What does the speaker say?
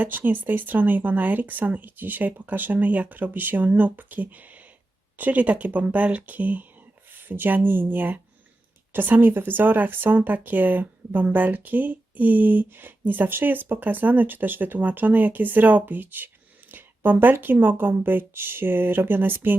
Serdecznie, z tej strony Iwona Eriksson i dzisiaj pokażemy, jak robi się nubki, czyli takie bąbelki w dzianinie. Czasami we wzorach są takie bąbelki i nie zawsze jest pokazane, czy też wytłumaczone, jak je zrobić. Bąbelki mogą być robione z